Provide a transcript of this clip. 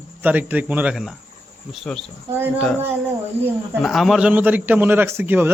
তারিখ টারিখ মনে রাখে না, বুঝতে পারছো? এটা না, আমার জন্ম তারিখটা মনে রাখছে কিভাবে?